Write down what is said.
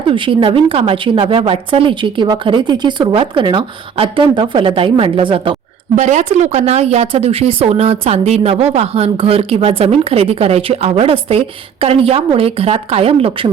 दिवशी नवीन कामाची, नव्या वाटचालीची किंवा खरेदीची सुरुवात करणं अत्यंत फलदायी मानलं जातं. बऱ्याच लोकांना याच दिवशी सोनं, चांदी, नवं वाहन, घर किंवा जमीन खरेदी करायची आवड असते, कारण यामुळे घरात कायम लक्ष्मी.